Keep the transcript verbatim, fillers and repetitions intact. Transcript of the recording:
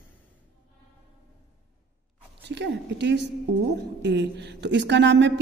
ठीक है, it is O A. तो इसका नाम है।